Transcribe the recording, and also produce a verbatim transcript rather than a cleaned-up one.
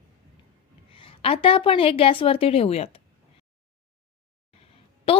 आता आपण हे गॅसवरती ठेवूयात.